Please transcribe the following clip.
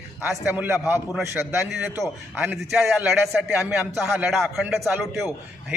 आज त्या मुलीला भावपूर्ण श्रद्धांजली देतो आणि तिच्या या लढ्यासाठी आम्ही आमचा हा लढा अखंड चालू ठेवू. हे.